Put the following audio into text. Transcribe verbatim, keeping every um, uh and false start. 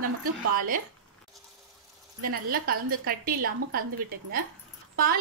நமக்கு பால். இதை நல்லா கலந்து கட்டி இல்லாமல் கலந்து விட்டுக்குங்க. பால்.